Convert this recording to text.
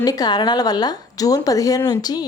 కొన్ని కారణాల వల్ల జూన్ 15 నుంచి.